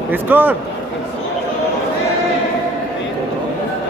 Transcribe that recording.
Score.